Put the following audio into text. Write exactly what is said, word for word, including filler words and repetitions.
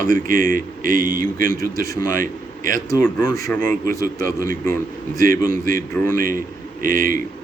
তাদেরকে এই ইউক্রেন যুদ্ধের সময় এত ড্রোন সরবরাহ করেছে, অত্যাধুনিক ড্রোন, যে এবং যে ড্রোনে এই।